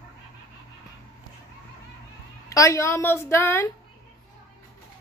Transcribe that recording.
Are you almost done?